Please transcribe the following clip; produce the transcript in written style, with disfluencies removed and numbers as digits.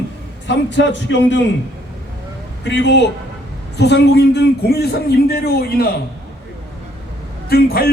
3차 추경 등 그리고 소상공인 등 공유재산 임대료 인하 등 관련.